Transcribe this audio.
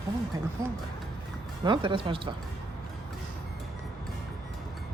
Wąchaj, wąchaj. No, teraz masz dwa.